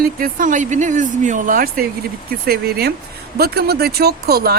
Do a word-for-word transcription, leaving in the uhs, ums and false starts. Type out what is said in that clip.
Kesinlikle sahibini üzmüyorlar sevgili bitki severim. Bakımı da çok kolay.